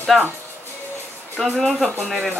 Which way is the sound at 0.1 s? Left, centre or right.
Centre.